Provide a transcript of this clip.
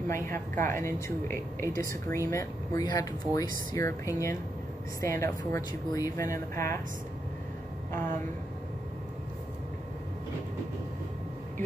You might have gotten into a disagreement where you had to voice your opinion, stand up for what you believe in in the past. You